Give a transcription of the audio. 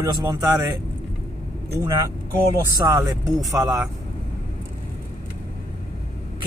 Voglio smontare una colossale bufala.